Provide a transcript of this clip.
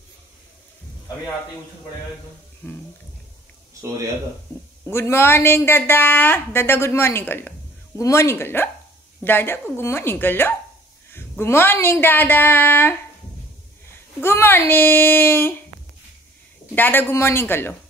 अभी आते ही उछल पड़ेगा एकदम। सो रहा था। गुड मॉर्निंग दादा, दादा गुड मॉर्निंग कर लो, गुड मॉर्निंग कर लो दादा को, गुड मॉर्निंग कर लो, गुड मॉर्निंग दादा, गुड मॉर्निंग दादा, गुड मॉर्निंग कर लो।